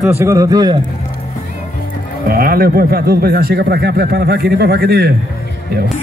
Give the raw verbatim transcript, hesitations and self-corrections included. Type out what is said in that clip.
Segunda dia. Valeu, boi pra tudo, já chega pra cá, prepara, Vaqueirinho pra Vaqueirinho.